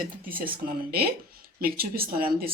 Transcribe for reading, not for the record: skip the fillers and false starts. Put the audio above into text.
తీసేసుకున్నానండి, మీకు చూపిస్తాను ఎంత.